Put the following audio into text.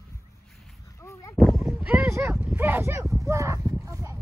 Oh, that's parachute! Parachute! Okay.